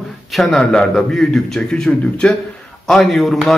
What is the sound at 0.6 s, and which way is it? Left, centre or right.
A man's voice, centre.